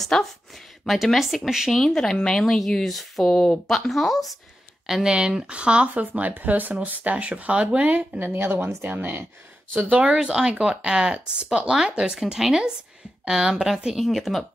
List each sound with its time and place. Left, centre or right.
0.0 s speech: centre
1.2 s speech: centre
1.8 s speech: centre
2.9 s speech: centre
4.8 s speech: centre
8.2 s speech: right
9.8 s speech: right
10.0 s speech: centre